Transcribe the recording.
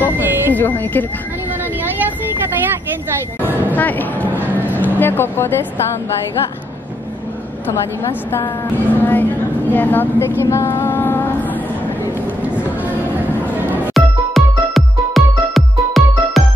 25分いけるか。乗り物に酔いやすい方や現在。はい。で、ここでスタンバイが止まりました。はい。で、乗ってきます。